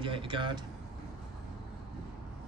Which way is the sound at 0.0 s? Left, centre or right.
Centre.